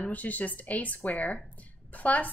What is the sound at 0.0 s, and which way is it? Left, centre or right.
Speech, left.